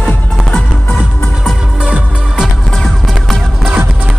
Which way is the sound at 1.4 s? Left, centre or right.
Centre.